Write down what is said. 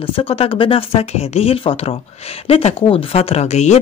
ثقتك بنفسك هذه الفترة لتكون فترة جيدة.